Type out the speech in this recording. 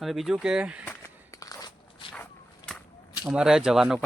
અને બીજું કે અમારે જવાનો.